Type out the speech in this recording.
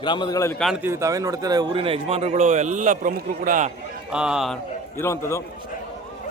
ಗ್ರಾಮಗಳಲ್ಲಿ ಕಾಣ್ತೀವಿ. ತಾವೇನು ನೋಡ್ತೀರ, ಊರಿನ ಯಜಮಾನರುಗಳು ಎಲ್ಲ ಪ್ರಮುಖರು ಕೂಡ ಇರುವಂಥದ್ದು.